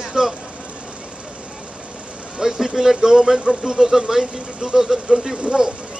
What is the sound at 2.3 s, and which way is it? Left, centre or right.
Speech, centre.